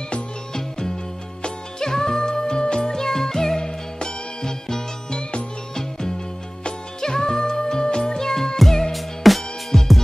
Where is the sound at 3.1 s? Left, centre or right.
Centre; by 8.2 s left.